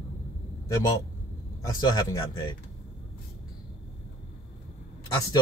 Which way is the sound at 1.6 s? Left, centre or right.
Centre.